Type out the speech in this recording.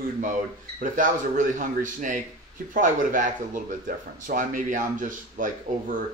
Mode. But if that was a really hungry snake, he probably would have acted a little bit different. So maybe I'm just like over.